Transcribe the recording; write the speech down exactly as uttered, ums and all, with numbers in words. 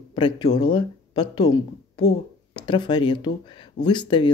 Протерла, потом по трафарету выставила.